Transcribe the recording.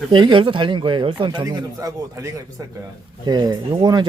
예, 이게 열선 달린 거예요. 열선 전용. 달린 건 좀 싸고 달린 건 비쌀 거야. 예, 요거는 이제.